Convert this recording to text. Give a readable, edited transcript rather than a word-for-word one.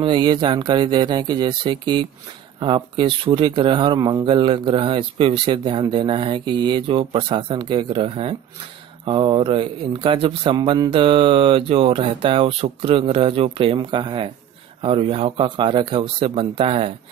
ये जानकारी दे रहे हैं कि जैसे कि आपके सूर्य ग्रह और मंगल ग्रह, इस पे विशेष ध्यान देना है कि ये जो प्रशासन के ग्रह हैं और इनका जब संबंध जो रहता है वो शुक्र ग्रह जो प्रेम का है और विवाह का कारक है उससे बनता है।